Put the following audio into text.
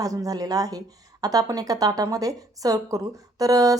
भाजून झालेला आहे. आता आपण एका ताटामध्ये सर्व करू. तर.